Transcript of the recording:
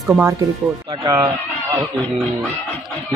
कुमार की रिपोर्ट। का।